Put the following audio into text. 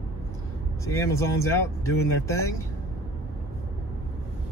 See, Amazon's out doing their thing.